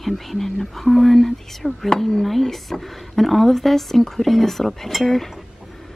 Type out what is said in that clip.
Hand-painted Nippon. These are really nice. And all of this, including this little picture,